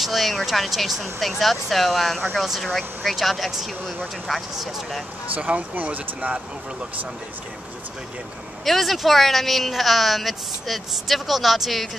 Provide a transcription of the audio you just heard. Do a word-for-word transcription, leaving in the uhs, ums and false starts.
And we're trying to change some things up, so um, our girls did a great job to execute what we worked in practice yesterday. So how important was it to not overlook Sunday's game, because it's a big game coming up? It was important. I mean, um, it's it's difficult not to, because